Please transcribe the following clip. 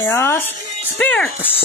Chaos Spear!